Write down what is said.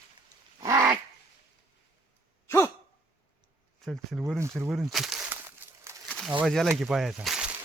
चल चल, वरून चल, वरून चल. आवाज याला की पायाचा.